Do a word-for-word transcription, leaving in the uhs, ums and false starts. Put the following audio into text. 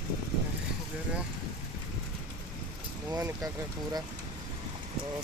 इधर धुआं निकल रहा है पूरा। और।